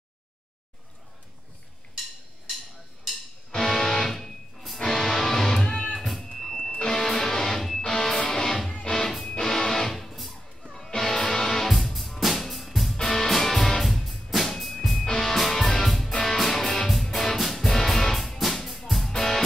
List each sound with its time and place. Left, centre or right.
3.5 s music: centre
5.9 s music: centre
6.6 s music: centre
11.7 s music: centre
12.9 s music: centre
16.1 s music: left
16.3 s music: centre